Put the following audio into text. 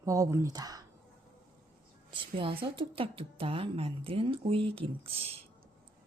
먹어봅니다. 집에 와서 뚝딱뚝딱 만든 오이김치.